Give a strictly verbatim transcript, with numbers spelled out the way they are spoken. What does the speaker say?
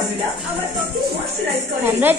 Favourite.